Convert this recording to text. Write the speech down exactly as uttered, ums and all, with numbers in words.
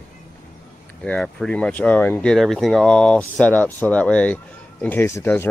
Yeah, pretty much. Oh, and get everything all set up so that way, in case it does